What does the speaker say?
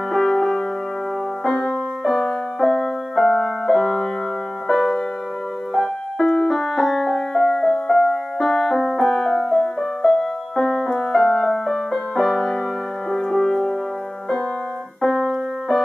(no speech)